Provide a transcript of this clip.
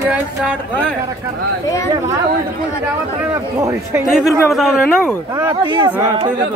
30 रुपया बता रहे ना वो? हाँ 30। हाँ 30।